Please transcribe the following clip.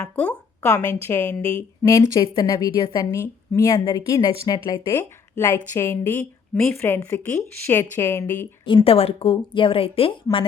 నాకు కామెంట్ చేయండి. నేను చేస్తున్న వీడియోస్ అన్నీ మీ అందరికీ నచ్చినట్లయితే లైక్ చేయండి, మీ ఫ్రెండ్స్కి షేర్ చేయండి. ఇంతవరకు ఎవరైతే మన